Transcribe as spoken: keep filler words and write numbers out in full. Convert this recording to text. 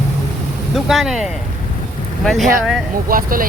દુકાને મળીએ હવે. મુખવાસ તો લઈ.